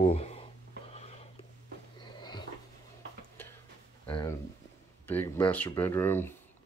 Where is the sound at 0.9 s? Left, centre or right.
Left.